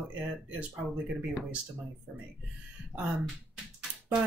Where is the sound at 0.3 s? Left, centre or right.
Centre.